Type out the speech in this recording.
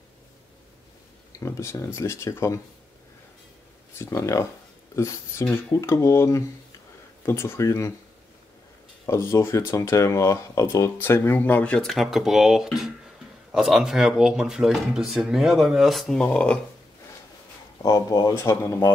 Mal ein bisschen ins Licht hier kommen. Sieht man ja, ist ziemlich gut geworden. Bin zufrieden. Also so viel zum Thema. Also 10 Minuten habe ich jetzt knapp gebraucht. Als Anfänger braucht man vielleicht ein bisschen mehr beim ersten Mal. Aber ist halt eine normale.